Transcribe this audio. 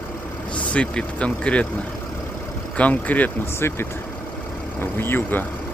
Сыпет конкретно. Конкретно сыпет вьюга.